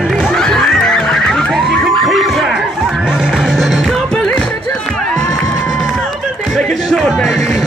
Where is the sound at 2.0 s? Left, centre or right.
Centre.